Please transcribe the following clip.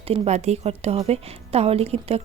দিন বাদেই করতে হবে, তাহলে কিন্তু।